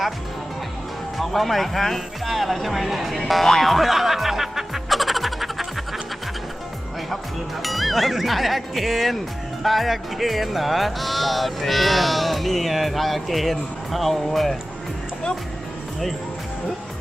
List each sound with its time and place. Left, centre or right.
1.2 s speech: centre
3.2 s music: centre
7.6 s speech: centre